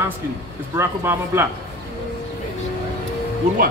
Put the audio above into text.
Asking you, is Barack Obama black? With what?